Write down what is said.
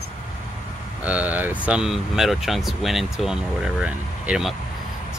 Some metal chunks went into them or whatever and ate them up.